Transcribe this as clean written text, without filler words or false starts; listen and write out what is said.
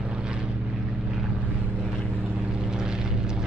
(no speech)